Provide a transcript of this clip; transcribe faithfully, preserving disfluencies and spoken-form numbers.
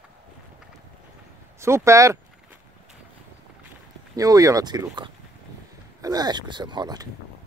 Szuper! Nyúljon a ciluka. Hát esküszöm, halad.